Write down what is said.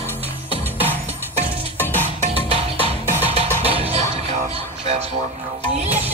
Transform.